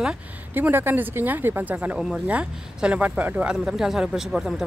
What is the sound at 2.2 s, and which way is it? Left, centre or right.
Speech, centre.